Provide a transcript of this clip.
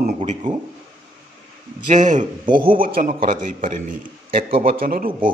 ଗୁଡ଼ିକୁ ଯେ ବହୁ ବଚନ କରାଯାଇପାରେନି, ଏକ ବଚନରୁ ବହୁ।